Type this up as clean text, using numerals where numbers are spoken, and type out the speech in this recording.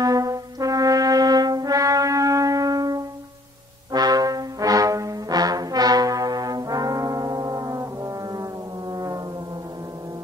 (no speech)